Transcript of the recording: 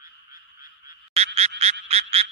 (no speech)